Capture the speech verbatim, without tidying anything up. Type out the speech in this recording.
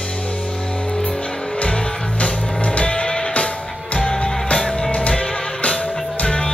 (no speech)